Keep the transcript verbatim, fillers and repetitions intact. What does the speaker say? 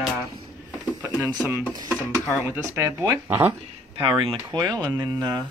Uh, putting in some, some current with this bad boy. Uh-huh. Powering the coil, and then uh,